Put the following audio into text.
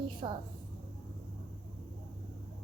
Sauce.